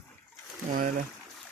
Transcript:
Mana?